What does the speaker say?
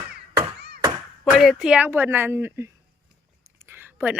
เพิ่นเฮ็ดเถียงเพิ่นนั่น เพิ่น